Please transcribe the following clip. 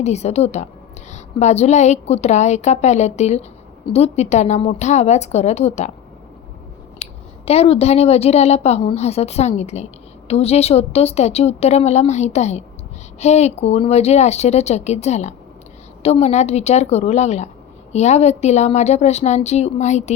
दिसत होता. बाजूला एक कुत्रा एका प्याल्यातील दूध पिताना मोठा आवाज करत होता. त्या वृद्धाने वजीराला पाहून हसत सांगितले, "तू जे शोधतोस त्याची उत्तरं मला माहीत आहेत." हे ऐकून वजीर आश्चर्यचकित झाला. तो मनात विचार करू लागला, या व्यक्तीला माझ्या प्रश्नांची माहिती.